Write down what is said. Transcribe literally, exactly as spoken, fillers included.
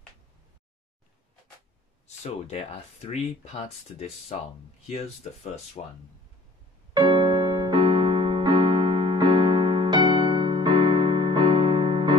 So there are three parts to this song. Here's the first one.